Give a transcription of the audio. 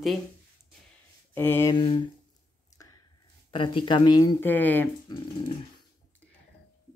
Praticamente.